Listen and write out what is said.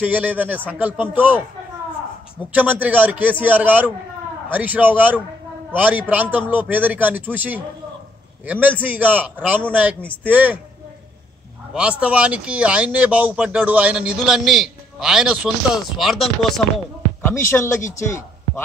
చేయలేదనే సంకల్పంతో ముఖ్యమంత్రి గారు కేసీఆర్ గారు, హరీష్ రావు గారు వారి ప్రాంతంలో పేదరికాన్ని చూసి ఎమ్మెల్సీగా రాములు నాయక్ని ఇస్తే వాస్తవానికి ఆయన్నే బాగుపడ్డాడు. ఆయన నిధులన్నీ ఆయన సొంత స్వార్థం కోసము కమిషన్లకు ఇచ్చి.